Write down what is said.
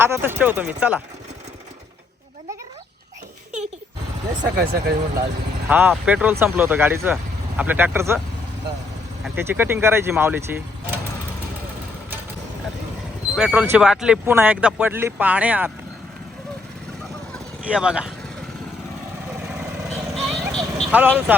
आता तच ठेवतो मी, चला. लय सकाळी सकाळी म्हटलं आज. हा, पेट्रोल संपलं होतं गाडीचं, आपल्या ट्रॅक्टरचं, आणि त्याची कटिंग करायची माऊलीची. पेट्रोलची बाटली पुन्हा एकदा पडली पाण्यात. ये बघा, हळूहळू चाल.